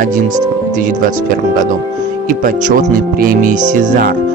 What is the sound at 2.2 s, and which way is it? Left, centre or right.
Speech, right.